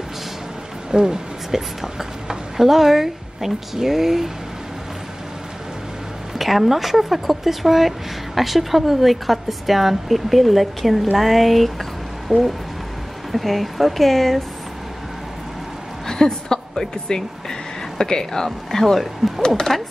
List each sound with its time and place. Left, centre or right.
0.9 s speech: centre
6.3 s a woman's voice: centre
16.1 s speech: centre
19.4 s speech: centre